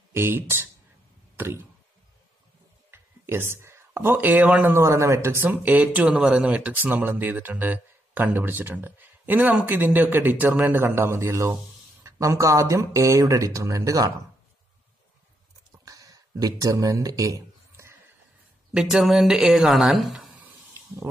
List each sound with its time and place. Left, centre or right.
0.1 s speech: right
1.3 s a sound: right
2.9 s speech: right
4.7 s speech: right
15.8 s speech: right
18.7 s speech: centre
20.7 s a sound: right